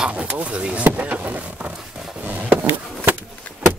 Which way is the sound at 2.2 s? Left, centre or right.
Right.